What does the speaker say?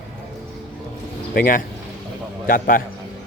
เป็นไง จัดไป